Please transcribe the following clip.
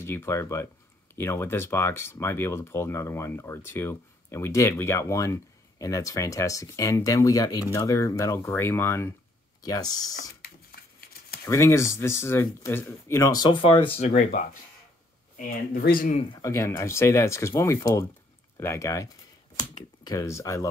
Player, but, you know, with this box, might be able to pull another one or two. And we did. We got one, and that's fantastic. And then we got another MetalGreymon. Yes. Everything is, this is a, you know, so far, this is a great box. And the reason, again, I say that is because one, we pulled that guy, because I love